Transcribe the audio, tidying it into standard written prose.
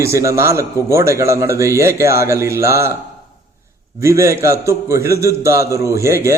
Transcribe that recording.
ಆಫೀಸಿನ ನಾಲ್ಕು ಗೋಡೆಗಳ ನಡುವೆ ಏಕೆ ಆಗಲಿಲ್ಲ? ವಿವೇಕ ತುಕ್ಕು ಹಿಡಿದಿದ್ದಾದರೂ ಹೇಗೆ?